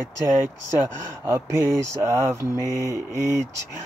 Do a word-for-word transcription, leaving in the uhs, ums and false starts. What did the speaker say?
Takes a piece of me each.